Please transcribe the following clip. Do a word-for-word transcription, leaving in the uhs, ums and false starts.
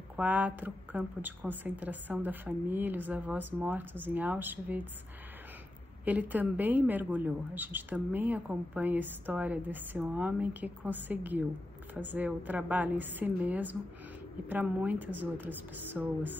Quatro, campo de concentração da família, os avós mortos em Auschwitz. Ele também mergulhou, a gente também acompanha a história desse homem que conseguiu fazer o trabalho em si mesmo e para muitas outras pessoas.